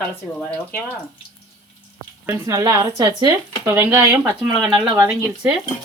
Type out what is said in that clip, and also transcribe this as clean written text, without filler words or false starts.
அலசி வரேன். ஓகேவா ஃப்ரெண்ட்ஸ்? நல்லா அரைச்சாச்சு. இப்போ வெங்காயம் பச்சை மிளகாய் நல்லா வதங்கிருச்சு.